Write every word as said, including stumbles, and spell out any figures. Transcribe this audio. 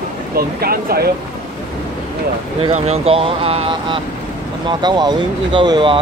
輪姦制咯。你咁樣講，阿阿阿阿馬九華應應該會話。